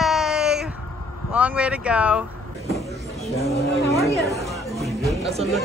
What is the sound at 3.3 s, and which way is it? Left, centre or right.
Speech, centre.